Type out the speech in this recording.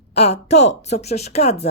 A to, co przeszkadza.